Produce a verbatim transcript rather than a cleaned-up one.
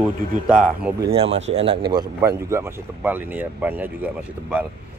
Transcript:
tujuh juta. Mobilnya masih enak nih bos, ban juga masih tebal ini ya, bannya juga masih tebal.